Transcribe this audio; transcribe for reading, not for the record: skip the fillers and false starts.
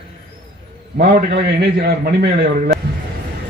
மாவட்ட கழக இணை செயலாளர் மணிமேகலை அவர்களே.